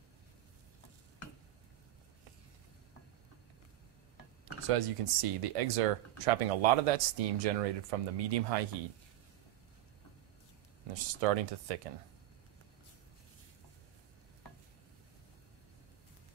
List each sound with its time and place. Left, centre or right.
4.6 s speech: right
10.9 s speech: right